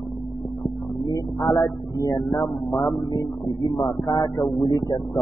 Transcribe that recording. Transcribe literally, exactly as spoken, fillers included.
Ni Ala diɲɛna maa min tigi ma k'a ka wuli ka.